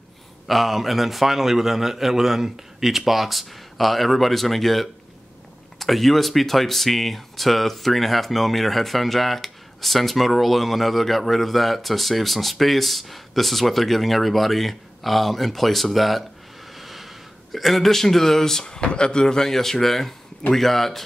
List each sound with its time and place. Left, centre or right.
0.5 s speech: centre
16.7 s a sound: centre
17.6 s speech: centre
18.8 s speech: left; by 21.0 s centre